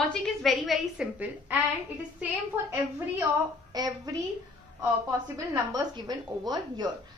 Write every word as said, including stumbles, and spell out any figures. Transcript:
Logic is very very simple and it is same for every or every uh, possible numbers given over here.